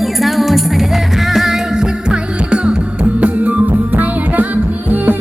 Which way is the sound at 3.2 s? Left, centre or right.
Right.